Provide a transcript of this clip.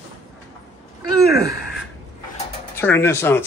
Turn this on its